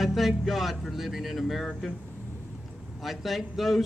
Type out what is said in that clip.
I thank God for living in America. I thank those